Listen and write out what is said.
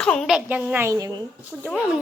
ของเด็กยังไงเนี่ยคุณจะว่ามัน